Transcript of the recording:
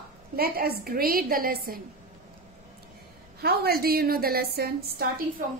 Let us grade the lesson. How well do you know the lesson? Starting from